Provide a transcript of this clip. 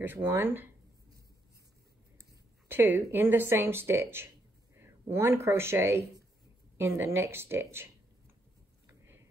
Here's 1, 2 in the same stitch, 1 crochet in the next stitch.